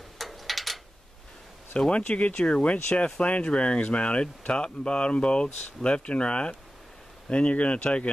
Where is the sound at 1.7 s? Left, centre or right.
Left.